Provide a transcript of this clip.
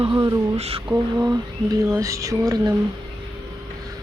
Горошкова, біла з чорним.